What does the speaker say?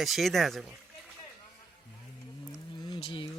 সেই দেখা যাবে।